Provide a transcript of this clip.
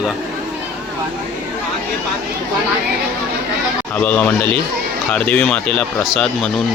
हा बघा मंडळी, खारदेवी मातेला प्रसाद म्हणून.